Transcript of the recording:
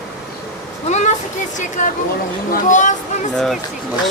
Bunu nasıl kesecekler? Bu boğazda nasıl kesecekler?